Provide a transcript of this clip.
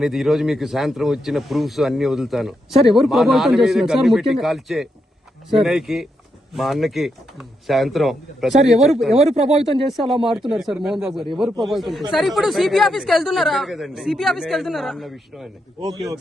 ఇది ఈ రోజు మీకు సాయంత్రం వచ్చిన ప్రూఫ్స్ అన్ని వదులుతాను. సార్, ఎవరు ప్రభావితం మా నాన్న మీద చేస్తున్నారు సార్? గన్ను పెట్టి ముఖ్యంగా కాల్చే వినయ్కి, మా అన్నకి సాయంత్రం సార్, ఎవరు ప్రభావితం చేస్తే అలా మారుతున్నారు సార్? మోహన్ బాబు గారు, ఎవరు ప్రభావితం చేస్తున్నారు? సార్, ఇప్పుడు సిపి ఆఫీస్ కి వెళ్తున్నారా? సిపి ఆఫీస్ కి వెళ్తున్నారా? అన్న విష్ణు అని.